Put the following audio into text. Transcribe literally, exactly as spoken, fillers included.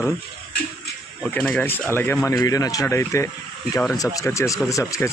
ఓకేనా గైస్? అలాగే మన వీడియో నచ్చినట్టయితే ఇంకెవరైనా సబ్స్క్రైబ్ చేసుకోతే సబ్స్క్రైబ్.